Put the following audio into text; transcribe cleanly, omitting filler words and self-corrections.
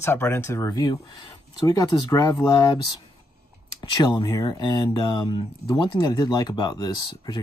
Let's hop right into the review. So we got this Grav Labs Chillum here, and the one thing that I did like about this